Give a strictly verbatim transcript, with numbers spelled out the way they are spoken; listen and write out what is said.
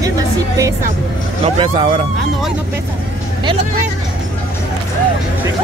Esta sí pesa, vos. No pesa ahora. Ah, no, hoy no pesa. Velo pues.